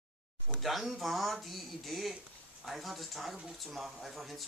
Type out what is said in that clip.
Und dann war die Idee, einfach das Tagebuch zu machen, einfach hinzu.